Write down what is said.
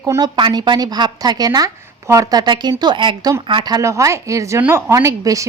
কোনো পানি পানি ভাব থাকে না, ভর্তাটা কিন্তু একদম আঠালো হয়, এর জন্য অনেক বেশি।